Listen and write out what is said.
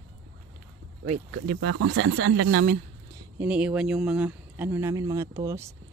Wait, di ba kung saan-saan lang namin iniiwan yung mga ano namin, mga tools.